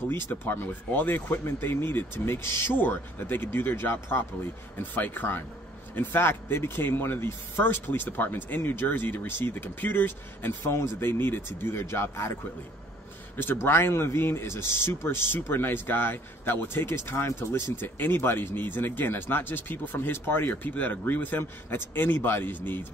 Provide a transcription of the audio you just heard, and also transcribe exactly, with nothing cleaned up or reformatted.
Police department with all the equipment they needed to make sure that they could do their job properly and fight crime. In fact, they became one of the first police departments in New Jersey to receive the computers and phones that they needed to do their job adequately. Mister Brian Levine is a super, super nice guy that will take his time to listen to anybody's needs. And again, that's not just people from his party or people that agree with him. That's anybody's needs.